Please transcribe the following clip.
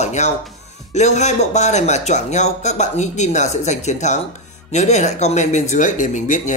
Nhau. Nếu hai bộ ba này mà choảng nhau, các bạn nghĩ team nào sẽ giành chiến thắng? Nhớ để lại comment bên dưới để mình biết nhé.